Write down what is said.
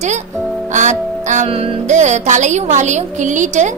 இது தலையும் வாலையும் கிள்ளிட்டு.